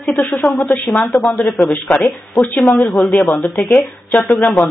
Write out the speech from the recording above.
স্থিত সুসংহত সীমান্ত বন্দরে প্রবেশ করে পশ্চিমবঙ্গের হলদিয়া বন্দর থেকে চট্টগ্রাম বন্দর।